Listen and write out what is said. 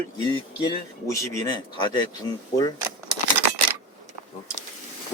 1길 50인에 가대 궁골.